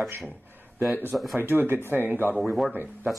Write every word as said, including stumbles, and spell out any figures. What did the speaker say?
That is, if I do a good thing, God will reward me. That's